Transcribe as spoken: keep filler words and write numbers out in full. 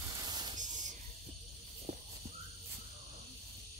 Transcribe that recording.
(no speech)